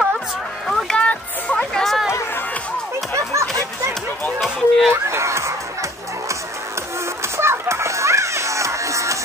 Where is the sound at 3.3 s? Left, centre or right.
Right.